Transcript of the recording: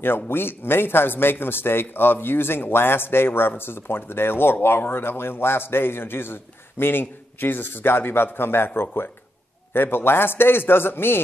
We many times make the mistake of using last day references to point to the day of the Lord. Well, we're definitely in the last days, Jesus, meaning Jesus has got to be about to come back real quick. Okay, but last days doesn't mean